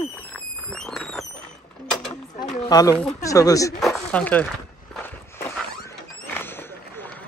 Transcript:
Hallo, Servus. Danke.